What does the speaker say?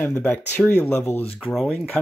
The bacteria level is growing, kind